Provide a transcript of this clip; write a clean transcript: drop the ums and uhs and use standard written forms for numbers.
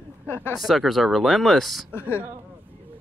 These suckers are relentless.